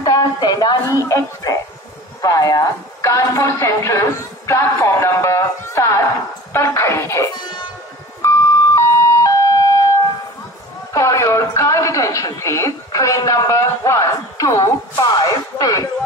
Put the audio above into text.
Senani Express via Kanpur Central platform number 7 पर खड़ी है। For your kind attention please, train number 1256।